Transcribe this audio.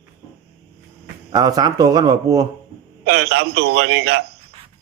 เอาสามตัวกันบ่ปู่ เออ สามตัววันนี้ก็